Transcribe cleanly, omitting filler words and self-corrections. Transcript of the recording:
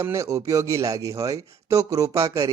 તમને ઉપયોગી લાગી હોય તો કૃપા કરી.